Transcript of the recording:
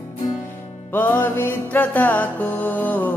पवित्रताको।